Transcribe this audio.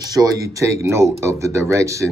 Sure you take note of the direction.